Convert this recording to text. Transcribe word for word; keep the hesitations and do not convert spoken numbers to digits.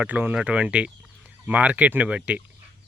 ఉన్నటువంటి మార్కెట్ని బట్టి.